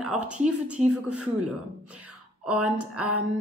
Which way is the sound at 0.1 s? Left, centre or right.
Right.